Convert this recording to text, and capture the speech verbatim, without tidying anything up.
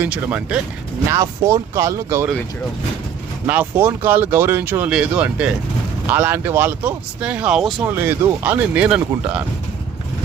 గౌరవించడం అంటే నా ఫోన్ కాల్ను గౌరవించడం. నా ఫోన్ కాల్ గౌరవించడం లేదు అంటే అలాంటి వాళ్ళతో స్నేహం అవసరం లేదు అని నేను అనుకుంటాను.